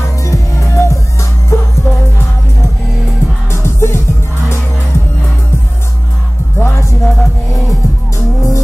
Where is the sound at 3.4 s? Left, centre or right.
Left.